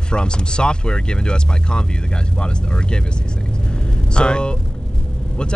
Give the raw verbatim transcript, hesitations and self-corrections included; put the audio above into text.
From some software given to us by CommView, the guys who bought us or gave us these things. So, right. What's